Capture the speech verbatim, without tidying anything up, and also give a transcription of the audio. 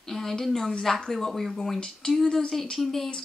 And I didn't know exactly what we were going to do those eighteen days.